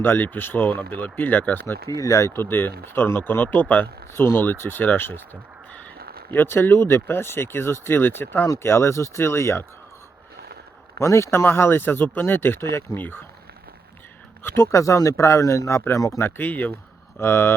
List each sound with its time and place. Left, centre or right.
0.0 s speech: left
1.9 s speech: left
2.3 s speech: left
4.1 s speech: left
11.0 s speech: left
14.4 s speech: left
14.7 s speech: left
16.4 s speech: left
17.2 s speech: left